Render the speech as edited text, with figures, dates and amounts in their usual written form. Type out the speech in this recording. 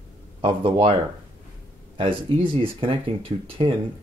of the wire. As easy as connecting to tin.